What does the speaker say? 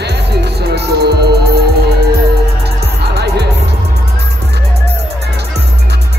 Magic circle. I like it.